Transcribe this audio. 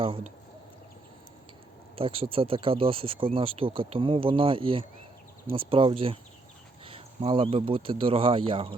Ягоду. Так що це така досить складна штука. Тому вона і насправді мала би бути дорога ягода.